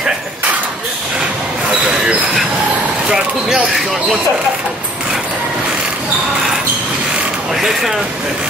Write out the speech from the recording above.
Try to put me out the joint one time. All right, next time.